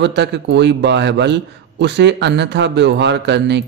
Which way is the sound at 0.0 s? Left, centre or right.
Right.